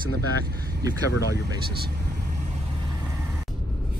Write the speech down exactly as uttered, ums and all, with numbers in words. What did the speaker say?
In the back, you've covered all your bases.